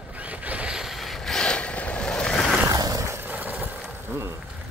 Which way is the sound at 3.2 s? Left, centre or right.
Right.